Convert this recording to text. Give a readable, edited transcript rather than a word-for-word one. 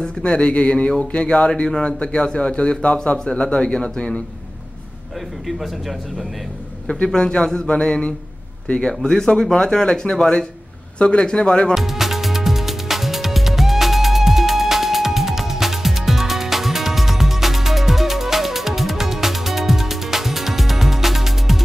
کتنے رہی گئے یعنی او کیونکہ آلریڈی انہاں نے تکیا چوہدری آفتاب صاحب سے علیحدہ ہوئی گئے نا تو یعنی۔ ارے 50% چانسز بننے ہیں۔ 50% چانسز بنے یعنی۔ ٹھیک ہے۔ مزید سو کوئی بنانا چاہنا الیکشن کے بارے چ؟ سو کوئی الیکشن کے بارے۔